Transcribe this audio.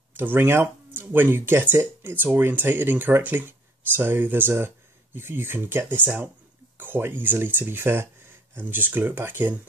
The ring out, when you get it, it's orientated incorrectly. So there's you can get this out quite easily, to be fair, and just glue it back in.